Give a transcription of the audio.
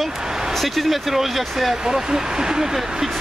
8 metre olacaksa eğer orasını 8 metre fix.